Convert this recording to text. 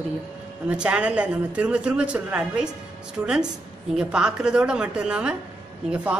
புரியும். நம்ம சேனலில் நம்ம திரும்ப திரும்ப சொல்கிற அட்வைஸ், ஸ்டூடெண்ட்ஸ் நீங்கள் பார்க்குறதோட மட்டும் இல்லாமல் நீங்கள்.